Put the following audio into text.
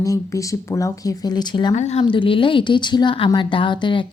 অনেক বেশি পোলাও খেয়ে ফেলেছিলাম। আলহামদুলিল্লাহ, এটাই ছিল আমার দাওয়াতের।